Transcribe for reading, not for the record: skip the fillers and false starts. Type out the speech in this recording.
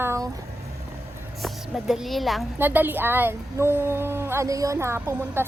Madali lang. Nadalian. Nung ano yon ha, pumunta.